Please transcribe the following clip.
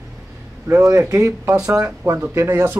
Luego de aquí pasa cuando tiene ya su